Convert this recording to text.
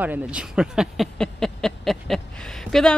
말했는지 몰라. 그 다음에.